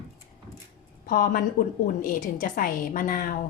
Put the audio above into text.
พอมันอุ่นๆ เอถึงจะใส่มะนาว